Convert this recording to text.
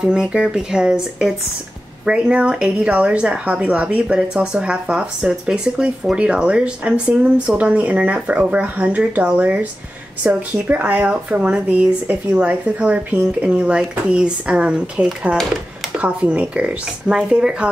Maker because it's right now $80 at Hobby Lobby, but it's also half off, so it's basically $40. I'm seeing them sold on the internet for over $100, so keep your eye out for one of these if you like the color pink and you like these K-Cup coffee makers. My favorite coffee